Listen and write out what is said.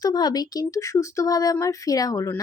ভাবে, কিন্তু সুস্থভাবে আমার ফেরা হলো না।